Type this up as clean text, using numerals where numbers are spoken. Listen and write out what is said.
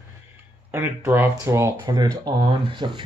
And it dropped, so I'll put it on the